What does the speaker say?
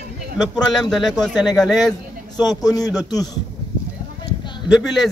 Le problème de l'école sénégalaise sont connus de tous. Depuis les